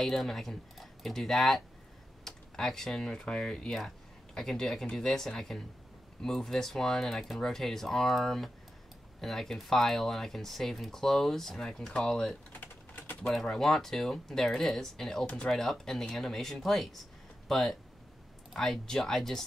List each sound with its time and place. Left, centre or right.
0.0 s speech: centre
12.5 s typing: left
13.3 s speech: centre